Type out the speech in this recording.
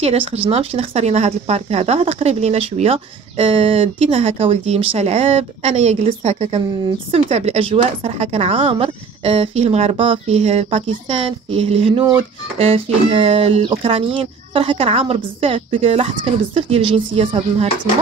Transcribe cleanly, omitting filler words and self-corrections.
علاش خرجنا مشينا اختارينا هذا ال parc هذا قريب لينا شوية. دينا هكا ولدي مشى لعب، انايا جلست هكا كنستمتع بالاجواء. صراحة كان عامر، فيه المغاربة، فيه الباكستان، فيه الهنود، فيه الاوكرانيين. صراحة كان عامر بزاف، لاحظت كانوا بزاف ديال الجنسيات هذا النهار تما.